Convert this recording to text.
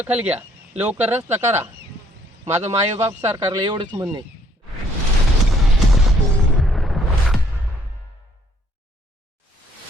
दखल घ्या, लवकर रस्ता करा. माझं मायबाप सरकारला एवढंच म्हणणं आहे.